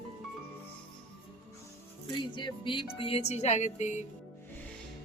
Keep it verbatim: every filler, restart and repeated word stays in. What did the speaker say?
তুই যে বিপ দিয়েছিস আগের দিন।